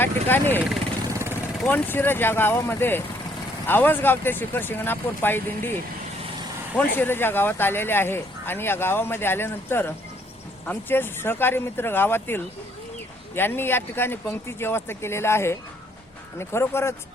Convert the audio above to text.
या ठिकाणी कोनशिरज या गावामध्ये आवसगाव ते शिखर शिंगणापूर पायी दिंडी कोनशिरज या गावात आलेले आहे. आणि या गावामध्ये आल्यानंतर आमचे सहकारी मित्र गावातील यांनी या ठिकाणी पंक्तीची व्यवस्था केलेली आहे आणि खरोखरच.